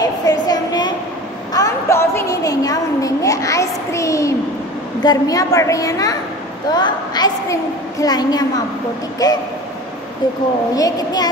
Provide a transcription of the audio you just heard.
फिर से हमने, अब हम टॉफ़ी नहीं देंगे, अब हम देंगे आइसक्रीम। गर्मियाँ पड़ रही हैं ना, तो आइसक्रीम खिलाएंगे हम आपको, ठीक है। देखो ये कितनी।